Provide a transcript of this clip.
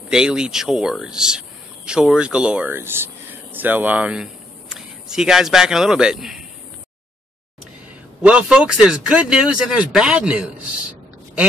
Daily chores. Chores galore. So, see you guys back in a little bit. Well, folks, there's good news and there's bad news.